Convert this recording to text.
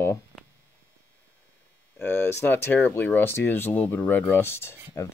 It's not terribly rusty. There's a little bit of red rust at